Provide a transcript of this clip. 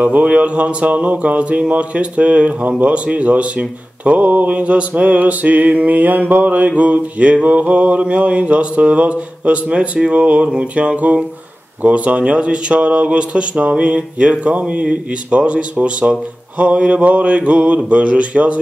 Մեղաւորեալ յանցանօք անձն իմ առ քեզ, Տէր, համբարձ ի զայս իմ, թող ինձ զմեղս իմ միայն բարեգութ, եւ ողորմեա ինձ Աստուած ըստ մեծի ողորմութեան քու։ Կործանեա զիս չարագործ թշնամի եւ կամի ի սպառ զիս որսալ, Հայր բարեգութ, բժշկեա։